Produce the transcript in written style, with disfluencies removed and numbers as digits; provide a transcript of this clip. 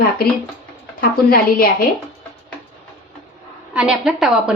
भाकरी थापून झालेली आहे आणि आपला तवा पण.